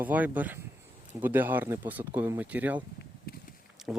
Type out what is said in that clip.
Viber. Буде гарний посадковий матеріал.